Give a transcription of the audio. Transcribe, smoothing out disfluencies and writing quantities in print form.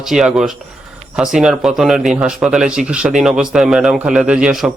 5ই August হাসিনার পতনের দিন হাসপাতালে চিকিৎসাধীন অবস্থায় ম্যাডাম খালেদা জিয়া সব।